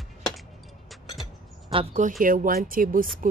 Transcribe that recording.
I've got here 1 tablespoon